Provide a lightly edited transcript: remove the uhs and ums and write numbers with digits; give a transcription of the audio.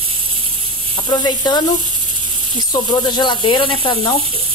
Aproveitando que sobrou da geladeira, né, pra não